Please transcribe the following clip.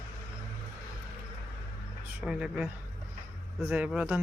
Şöyle bir zebradan.